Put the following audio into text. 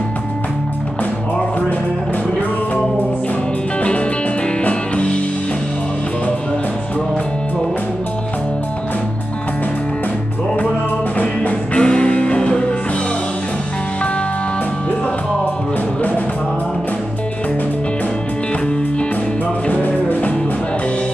Or friends when you're lonesome, or love that's grown cold. The wealthiest person is a pauper at times compared to the man.